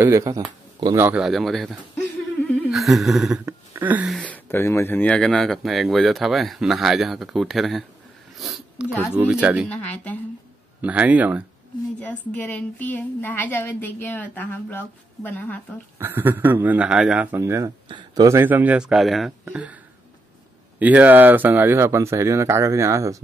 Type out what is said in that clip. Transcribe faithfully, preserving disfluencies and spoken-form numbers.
देखा था कौन गांव के राजा मरे था। तभी मझनिया के ना कितना एक बजे था भाई, नहाए जहाँ का उठे रहे। खुशबू बेचारी नहाते हैं, नहाए नहीं जावे नहीं जस्ट गारंटी है, नहाए जावे देखे मैं तहाँ ब्लॉग बना तो। मैं नहाए जहाँ समझे ना तो सही समझे इसका यहाँ। यह संगारी हो अपन सहेलियों ने का करके यहाँ।